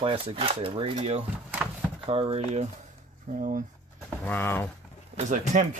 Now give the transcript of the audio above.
Plastic, looks like a radio, car radio. That one. Wow. There's a Tim.